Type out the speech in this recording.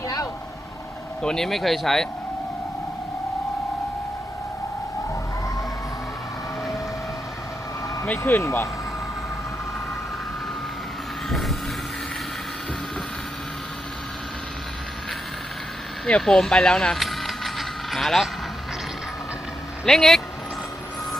แล้ว ตัวนี้ไม่เคยใช้ ไม่ขึ้นว่ะ เนี่ยโฟมไปแล้วนะ มาแล้ว เร่งอีก